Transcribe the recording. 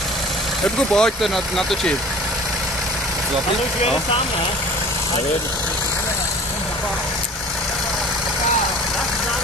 Pepku, pojď to natočit. A to už jede sám, ne? Nevím.